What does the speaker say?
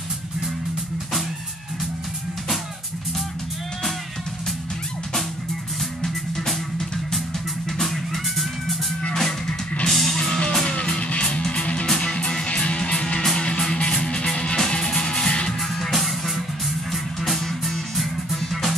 (no speech)